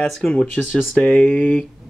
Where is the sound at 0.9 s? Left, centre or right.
Centre.